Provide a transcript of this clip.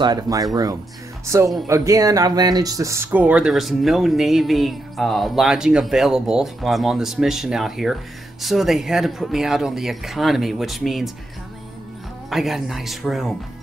Side of my room. So again, I managed to score. There was no Navy lodging available while I'm on this mission out here. So they had to put me out on the economy, which means I got a nice room.